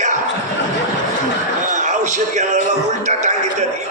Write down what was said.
औषध घेणाऱ्याला उलटा टांगित.